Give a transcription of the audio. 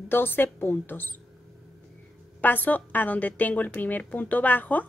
12 puntos. Paso a donde tengo el primer punto bajo.